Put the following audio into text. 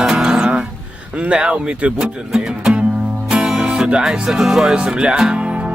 Не вміти бути ним. Не всідайся, то твоя земля.